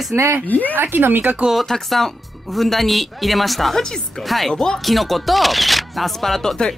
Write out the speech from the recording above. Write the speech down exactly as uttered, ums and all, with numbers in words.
ですね。秋の味覚をたくさんふんだんに入れました。マジっすか？はい。やば。キノコとアスパラと、で。